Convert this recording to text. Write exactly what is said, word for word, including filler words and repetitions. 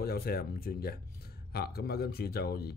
有四十五轉嘅嚇，咁啊跟住就而。